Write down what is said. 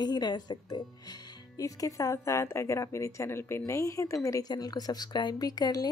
नहीं रह सकते। इसके साथ साथ अगर आप मेरे चैनल पे नए हैं तो मेरे चैनल को सब्सक्राइब भी कर लें।